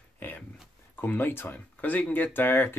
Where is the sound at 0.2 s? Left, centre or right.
Left.